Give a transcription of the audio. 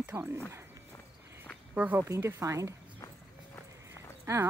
We're hoping to find.